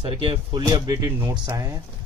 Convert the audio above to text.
Sir के fully updated notes आए हैं।